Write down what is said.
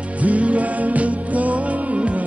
Do I look alright?